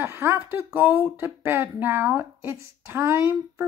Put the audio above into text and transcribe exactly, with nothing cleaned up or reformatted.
I have to go to bed now. It's time for